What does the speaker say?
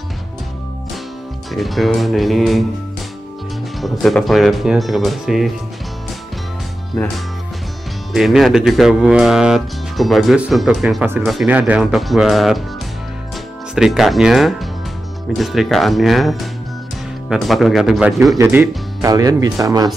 Itu, nah ini fasilitas toiletnya cukup bersih. Nah, ini ada juga buat cukup bagus untuk yang fasilitas ini, ada untuk buat setrikanya, meja setrikaannya, dan tempat buat gantung baju. Jadi kalian bisa